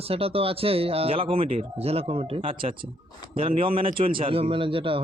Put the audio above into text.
সেটা তো আছেই। আর জেলা কমিটির। জেলা কমিটি। আচ্ছা আচ্ছা, যেটা নিয়ম মেনে চলছে আর কি। নিয়ম মেনে যেটা।